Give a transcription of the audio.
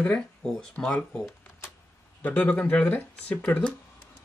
ಹೇಳಿದ್ರೆ ಓ, ಸ್ಮಾಲ್ ಓ. ದೊಡ್ಡ ಬೇಕಂತ ಹೇಳಿದ್ರೆ ಶಿಫ್ಟ್ ಹಿಡಿದು.